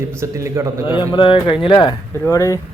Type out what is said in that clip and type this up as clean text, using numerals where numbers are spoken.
സെറ്റിലേക്ക് കടന്നു. നമ്മളെ കഴിഞ്ഞില്ലേ പരിപാടി?